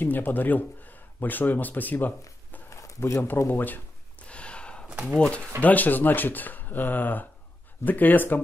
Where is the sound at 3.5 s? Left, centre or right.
Left.